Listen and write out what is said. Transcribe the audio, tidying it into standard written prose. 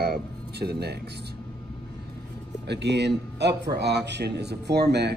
To the next. Again, up for auction is a Formax